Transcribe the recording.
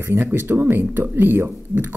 Fino a questo momento l'io.